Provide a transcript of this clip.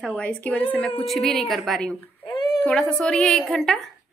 हुआ है, इसकी वजह से मैं कुछ भी नहीं कर पा रही हूँ। थोड़ा सा सो रही है 1 घंटा।